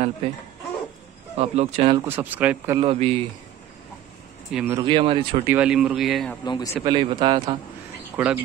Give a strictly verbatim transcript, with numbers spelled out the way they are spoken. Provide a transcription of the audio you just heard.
पे। आप लोग चैनल को सब्सक्राइब कर लो। अभी ये मुर्गी हमारी छोटी वाली मुर्गी है, आप लोगों को इससे पहले ही बताया था। कुड़क।